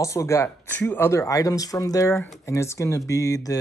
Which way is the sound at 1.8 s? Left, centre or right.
Left.